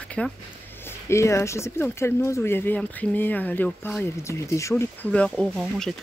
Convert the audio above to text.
Et je sais plus dans quel Noz où il y avait imprimé léopard, il y avait des jolies couleurs orange et tout.